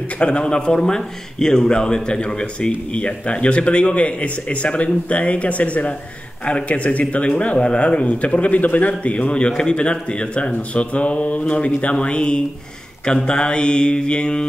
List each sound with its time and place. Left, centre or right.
0.2 s speech: centre